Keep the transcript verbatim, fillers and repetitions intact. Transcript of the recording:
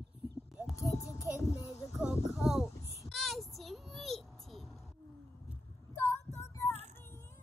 Your Kids Medical Coach. Nice to meet you.